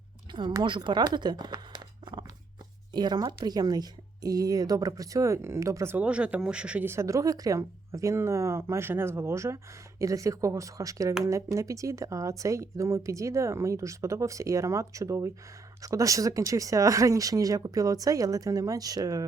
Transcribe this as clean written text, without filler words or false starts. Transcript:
Можу порадити. І аромат приємний, і добре працює, добре зволожує, тому що 62-й крем, він майже не зволожує. І для тих, кого суха шкіра, він не підійде, а цей, думаю, підійде. Мені дуже сподобався, і аромат чудовий. Шкода, що закінчився раніше, ніж я купила оцей, але тим не менш.